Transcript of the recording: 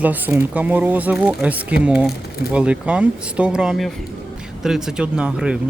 Ласунка морозиво, ескімо великан 100 грамів, 31 гривня.